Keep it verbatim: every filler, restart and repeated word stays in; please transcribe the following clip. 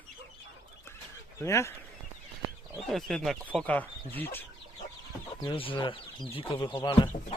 Nie? O, to jest jednak foka, dzicz. Nie, że dziko wychowane.